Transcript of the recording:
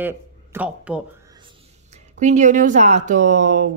troppo. Quindi io ne ho usato.